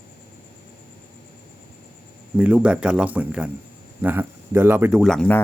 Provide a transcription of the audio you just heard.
มีรูปแบบการล็อกเหมือนกันนะฮะเดี๋ยวเราไปดูหลังหน้า